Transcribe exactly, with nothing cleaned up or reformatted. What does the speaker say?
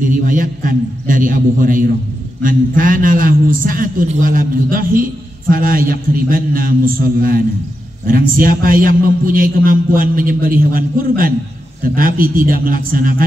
Diriwayatkan dari Abu Hurairah, man kana lahu sa'atun walam yudahi fala yaqribanna musallana. Barang siapa yang mempunyai kemampuan menyembelih hewan kurban tetapi tidak melaksanakan.